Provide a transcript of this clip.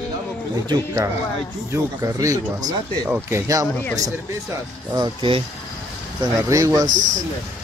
Hay yuca, yuca, riguas. Ok, ya vamos a pasar. Ok, están las riguas.